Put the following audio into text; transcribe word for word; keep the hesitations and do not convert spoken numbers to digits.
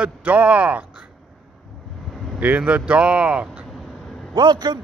Dark. In the dark. Welcome.